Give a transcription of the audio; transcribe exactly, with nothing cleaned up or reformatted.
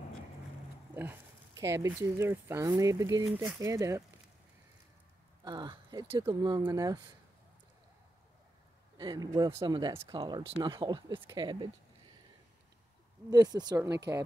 The cabbages are finally beginning to head up. Uh, it took 'em long enough. And, well, some of that's collards, not all of it's cabbage. This is certainly cabbage.